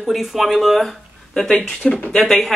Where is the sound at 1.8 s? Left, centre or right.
Left.